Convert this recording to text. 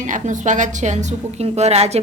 આપનું સ્વાગત છે અંશુ કુકિંગ પર. આજે